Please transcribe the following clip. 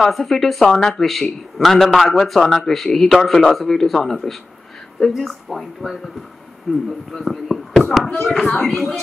Philosophy to Saunak Rishi. In the Bhagavad Saunak Rishi. He taught philosophy to Saunak Rishi. So just point wise, it was very interesting. No, but how did they